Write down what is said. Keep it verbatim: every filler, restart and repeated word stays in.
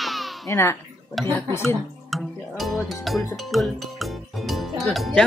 Enak. Kok dihabisin? Ya Allah, disebul-sebul. Jangan.